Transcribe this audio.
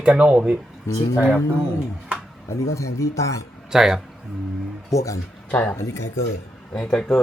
กาโน่พี่ใช่ครับ อันนี้ก็แทงที่ใต้ ใช่ครับ พวกกัน ใช่ครับ อันนี้ไกเกอร์ ในไกเกอร์